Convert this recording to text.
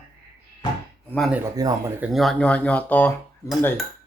ประมาณนี้ล่ะพี่น้องบัดนี้ก็ยั่วยั่วยั่วต่อมันได้